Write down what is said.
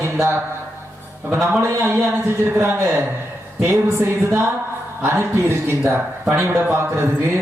அப்ப நம்மளையும் ஐயா என்ன செஞ்சிருக்கிறாங்க? தேர்வு செய்துதான் அனுப்பி இருக்கின்றார் பணிவிட பார்க்கிறதுக்கு.